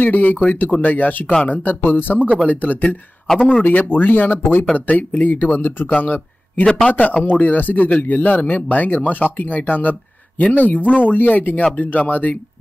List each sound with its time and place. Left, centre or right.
0.0 s speech: left
1.7 s speech: left
6.6 s a man's voice: centre
6.9 s speech: left